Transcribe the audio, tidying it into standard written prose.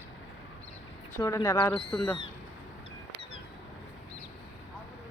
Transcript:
చూడండి ఎలా అరుస్తుందో.